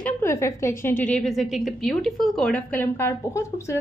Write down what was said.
Welcome to FF Collection. Today presenting the beautiful code of Kalamkar. बहुत खूबसूरत।